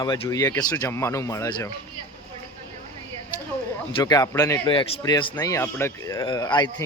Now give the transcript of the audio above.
હવે જોઈએ કે શું જમવાનું મળે છે. જો કે આપણને એટલો એક્સપિરિયન્સ નહીં, આપણે I think.